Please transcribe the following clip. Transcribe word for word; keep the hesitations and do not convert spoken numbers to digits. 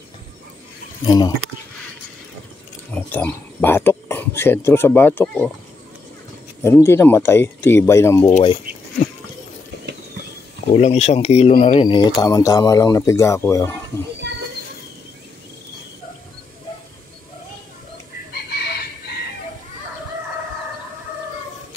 Ano? At, um, batok. Sentro sa batok, oh. Pero hindi namatay. Tibay ng buhay. Kulang isang kilo na rin eh. Tamang-tama lang napiga ko eh. Oh.